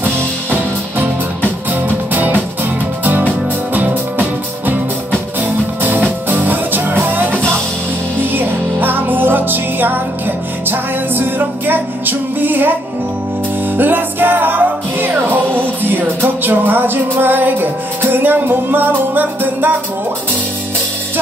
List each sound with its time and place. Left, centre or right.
0.0 s music: right
3.7 s music: right
5.8 s music: right
13.7 s music: right